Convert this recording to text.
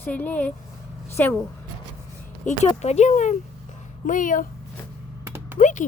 Сильнее всего. И что поделаем? Мы ее выкинем.